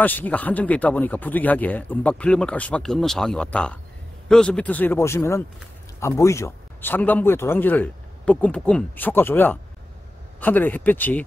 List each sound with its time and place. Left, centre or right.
0.0 s speech: centre